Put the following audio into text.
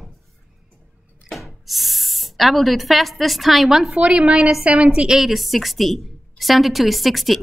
I will do it fast this time. 140 minus 78 is 60. 72 is 60.